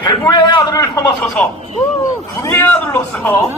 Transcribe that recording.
대구의 아들을 넘어서서 군위의 아들로서.